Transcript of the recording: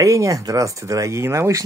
Здравствуйте, дорогие единомышленники.